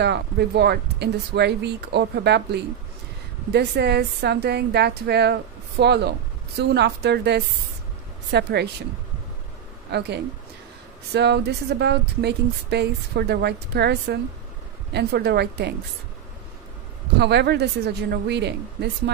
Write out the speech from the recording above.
Reward in this very week, or probably this is something that will follow soon after this separation. Okay, so this is about making space for the right person and for the right things. However, this is a general reading. This might